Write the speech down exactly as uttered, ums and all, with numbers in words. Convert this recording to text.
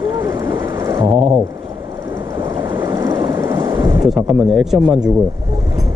아우. 저 잠깐만요. 액션만 주고요.